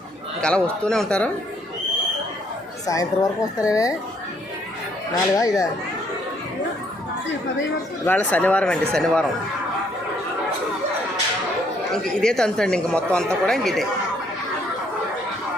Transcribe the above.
ఇంకా అలా వస్తూనే ఉంటారు. సాయంత్రం వరకు వస్తారేవే. 4 ఇదా? ఇవాళ శనివారం అండి, శనివారం. ఇంక ఇదే తంతండి, ఇంక మొత్తం అంతా కూడా ఇంక ఇదే.